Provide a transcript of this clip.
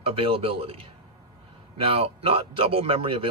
availability. Now, not double memory